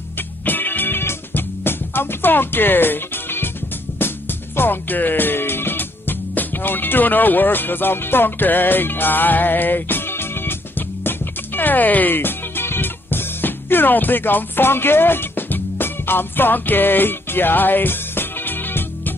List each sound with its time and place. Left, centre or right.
0.5 s music: left
4.6 s speech: left
11.1 s music: left